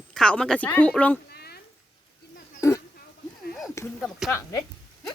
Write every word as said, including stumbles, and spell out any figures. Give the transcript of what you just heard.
เขามันก็สิคุลง คุณกับบักสร้างเด้